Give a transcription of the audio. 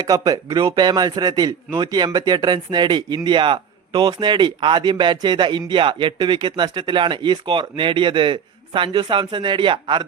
Cup group A മത്സരത്തിൽ 188 runs നേടി India. Toss നേടി ആദ്യം ബാറ്റ് ചെയ്ത ഇന്ത്യ 8 വിക്കറ്റ് നഷ്ടത്തിലാണ് ഈ സ്കോർ നേടിയത്. സഞ്ജു സാംസൺ നേടിയ അർദ്ധ